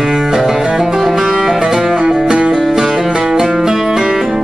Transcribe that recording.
(no speech)